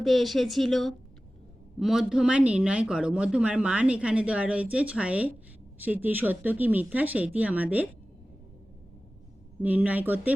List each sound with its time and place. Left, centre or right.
0.0 s speech: centre
9.6 s speech: centre